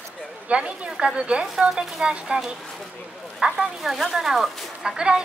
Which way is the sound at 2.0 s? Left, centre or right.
Right.